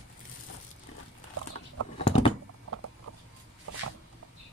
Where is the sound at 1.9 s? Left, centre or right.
Centre.